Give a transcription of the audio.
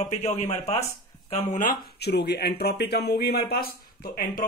क्या होगी हमारे पास, कम होना शुरू होगी। एंट्रोपी कम होगी हमारे पास, तो